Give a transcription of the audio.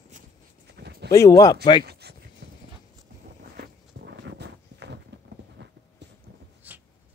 What you want, Frank?